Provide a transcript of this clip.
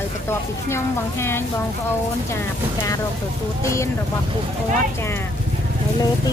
បន្ទាប់ពីខ្ញុំបង្ហាញបងប្អូនចាពីការរកទទួលទានរបស់ពួកគាត់ចានៅលើទី។